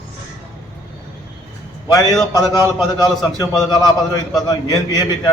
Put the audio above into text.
ఆయన ఏదో పథకాలు పథకాలు, సంక్షేమ పథకాలు, ఆ పథకం ఇది పథకం ఏం పెట్టినాడు?